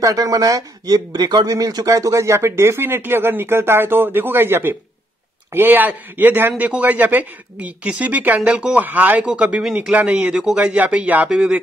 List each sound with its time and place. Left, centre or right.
0.0 s a man's voice: right; by 8.8 s centre
8.8 s a man's voice: right
9.2 s a man's voice: centre
11.2 s a man's voice: centre